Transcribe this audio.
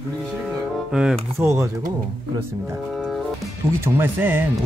물리기 싫은 거예요. 네, 무서워가지고 그렇습니다. 독이 정말 센.